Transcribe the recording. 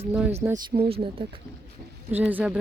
Знаю, значить, можна так вже забрати.